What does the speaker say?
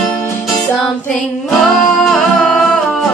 Something more.